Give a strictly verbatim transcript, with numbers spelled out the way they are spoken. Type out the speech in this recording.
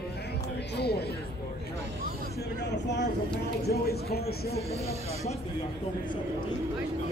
Joey. Should have got a flyer for Pal Joey's Car Show coming up Sunday, October seventeenth.